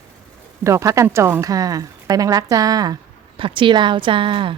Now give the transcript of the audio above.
ดอกพักกันจองค่ะใบแมงลักจ้า ผักชีลาวจ้า